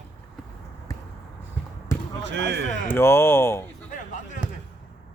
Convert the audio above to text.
그렇지. 이야.